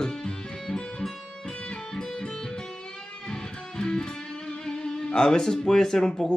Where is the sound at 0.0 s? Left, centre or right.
Left.